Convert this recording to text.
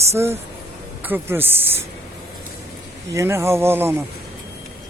Burası Kıbrıs yeni havaalanı.